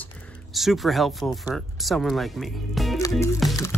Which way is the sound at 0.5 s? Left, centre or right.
Centre.